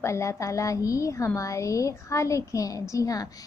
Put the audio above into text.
अल्लाह ताला ही हमारे खालिक हैं। जी हाँ।